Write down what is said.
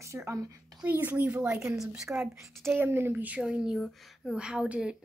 Please leave a like and subscribe. Today I'm going to be showing you how to